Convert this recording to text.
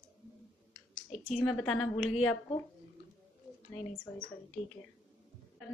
एक चीज़ मैं बताना भूल गई आपको, नहीं, सॉरी, ठीक है।